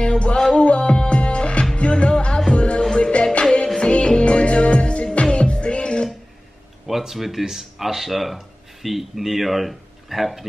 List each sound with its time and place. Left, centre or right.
0.0 s music: left
2.0 s music: left
5.1 s music: left
6.9 s speech: centre